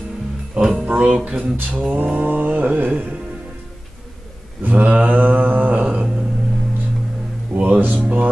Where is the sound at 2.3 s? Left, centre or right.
Right.